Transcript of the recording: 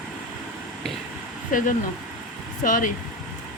সেজন্য সরি।